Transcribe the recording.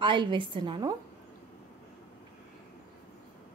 Oil వేస్తున్నాను.